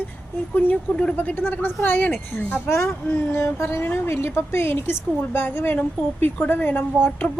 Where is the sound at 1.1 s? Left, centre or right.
Left.